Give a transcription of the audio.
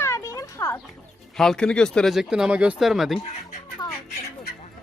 Benim halkım. Halkını gösterecektin ama göstermedin. Halkım burada.